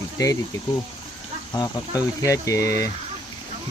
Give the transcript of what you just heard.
Teb ces kuj ho qw qw thiab ces.